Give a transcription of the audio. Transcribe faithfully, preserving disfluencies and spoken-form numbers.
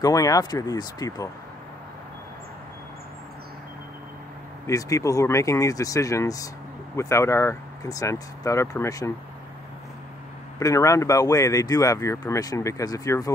Going after these people. These people who are making these decisions without our consent, without our permission. But in a roundabout way, they do have your permission, because if you're